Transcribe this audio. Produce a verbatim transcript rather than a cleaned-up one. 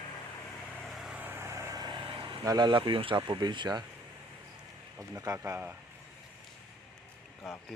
Naalala ko yung sa probinsya, pag nakaka kakita.